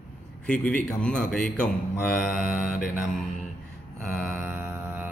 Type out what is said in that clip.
Khi quý vị cắm vào cái cổng để làm.